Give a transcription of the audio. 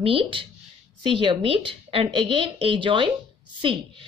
Meet, see here, meet, and again A join C.